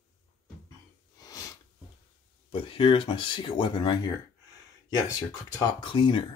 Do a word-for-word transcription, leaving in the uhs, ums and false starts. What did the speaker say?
But here's my secret weapon right here. Yes, your cooktop cleaner.